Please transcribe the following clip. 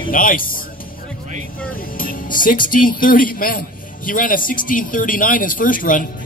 Nice. 16:30, man. He ran a 16:39 his first run.